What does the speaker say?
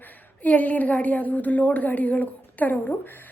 ಎಳ್ನೀರು ಗಾಡಿ, ಅದು ಇದು ಲೋಡ್ ಗಾಡಿಗಳಿಗೆ ಹೋಗ್ತಾರೆ ಅವರು.